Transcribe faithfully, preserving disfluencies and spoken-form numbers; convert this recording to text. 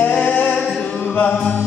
Ever.